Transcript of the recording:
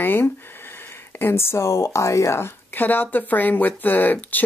And so I cut out the frame with the